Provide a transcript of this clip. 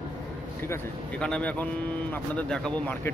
ঠিক আছে। এখানে আমি এখন আপনাদের দেখাবো মার্কেট।